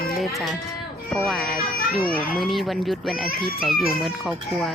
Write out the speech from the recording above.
เด้อจ้ะ เพราะว่าอยู่มื้อนี้วันหยุดวันอาทิตย์จ้ะ อยู่หมดครอบครัว